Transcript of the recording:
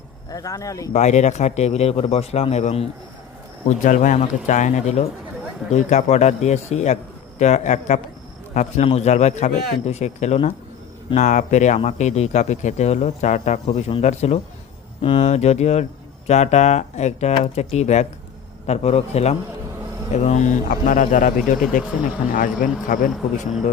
বাইরে রাখা টেবিলের উপর বসলাম এবং উজ্জ্বল ভাই আমাকে চা এনে দিল। 2 কাপ অর্ডার দিয়েছি, এক কাপ ভাবছিলাম উজ্জ্বল ভাই খাবে, কিন্তু সে খেলো না, না পেরে আমাকেই 2 কাপে খেতে হলো। চাটা খুবই সুন্দর ছিল, যদিও চাটা একটা হচ্ছে টি ব্যাগ, তারপরেও খেলাম। এবং আপনারা যারা ভিডিওটি দেখছেন এখানে আসবেন, খাবেন, খুবই সুন্দর।